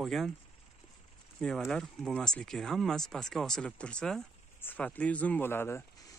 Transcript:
Qolgan mevalar bo'lmasligi kerak. Hammasi pastga osilib tursa, sifatli uzum bo'ladi.